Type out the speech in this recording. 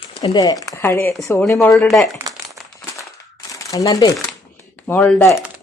എന്റെ സോണി മോളുടെ അണ്ണന്റെ മോളുടെ.